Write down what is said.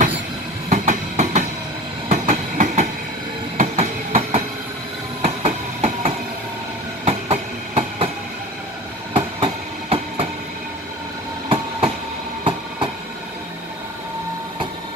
(no speech)